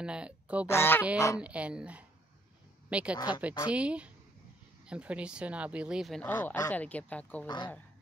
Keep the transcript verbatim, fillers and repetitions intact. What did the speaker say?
Gonna go back in and make a cup of tea, and pretty soon I'll be leaving. Oh, I gotta get back over there.